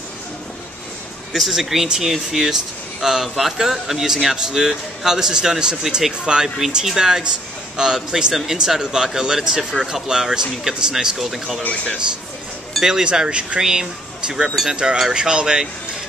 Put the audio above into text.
This is a green tea infused vodka. I'm using Absolut. How this is done is simply take 5 green tea bags, place them inside of the vodka, let it sit for a couple hours, and you get this nice golden color like this. Bailey's Irish Cream to represent our Irish holiday.